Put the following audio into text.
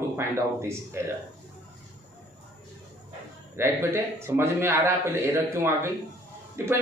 To find out this error, right बेटे? समझ में आ रहा है पहले एरर क्यों आ गई? डिपेंड।